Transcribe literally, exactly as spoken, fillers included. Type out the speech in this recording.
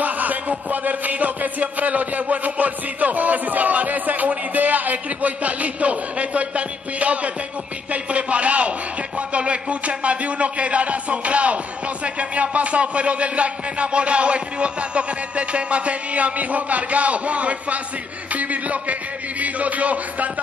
Tengo un cuadernito que siempre lo llevo en un bolsito, que si se aparece una idea, escribo y está listo. Estoy tan inspirado que tengo un mixtape preparado, que cuando lo escuche más de uno quedará asombrado. No sé qué me ha pasado, pero del rap me he enamorado. Escribo tanto que en este tema tenía a mi hijo cargado. No es fácil vivir lo que he vivido yo. Tanta